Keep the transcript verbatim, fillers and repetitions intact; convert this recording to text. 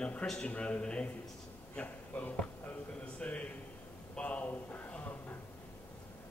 Christian rather than atheists. Yeah. Well, I was gonna say, while um,